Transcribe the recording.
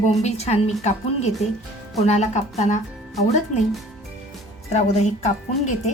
बोंबील छान मी कापून घेते. कोणाला कापताना आवडत नाही तर अगोदर हे कापून घेते.